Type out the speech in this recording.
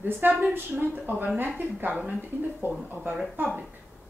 The establishment of a native government in the form of a republic.